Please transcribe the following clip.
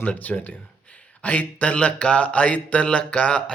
അടിച്ചു മാറ്റി. ഐത്തലക്ക ഐത്തലക്ക.